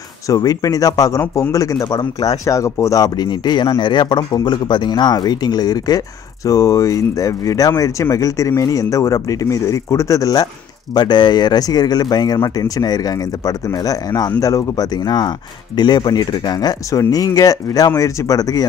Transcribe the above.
So wait பண்ணி தான் பார்க்கணும் பொங்கலுக்கு இந்த படம் கிளாஷ் ஆக போதா அப்படின்ட்டு. ஏன்னா நிறையா படம் பொங்கலுக்கு பார்த்தீங்கன்னா வெயிட்டிங்கில் இருக்குது. ஸோ இந்த விடாமுயற்சி மகிழ் திருமேனி எந்த ஒரு அப்டேட்டுமே இது வரைக்கும் கொடுத்ததில்ல. பட் ரசிகர்கள் பயங்கரமாக டென்ஷன் ஆகிருக்காங்க இந்த படத்து மேலே. ஏன்னா அந்த அளவுக்கு பார்த்தீங்கன்னா டிலே பண்ணிகிட்டு இருக்காங்க. ஸோ நீங்கள் விடாமுயற்சி படத்துக்கு